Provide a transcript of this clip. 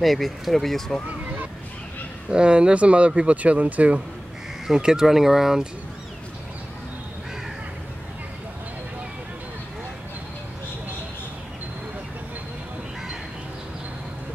Maybe it'll be useful. And there's some other people chilling too. Some kids running around.